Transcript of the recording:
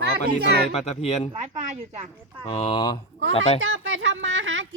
อ๋อปลานิลปลาในปลาตะเพียน หลายปลาอยู่จ้ะ อ๋อ ขอ ต่อไป ให้เจ้าไปทำมาหากิน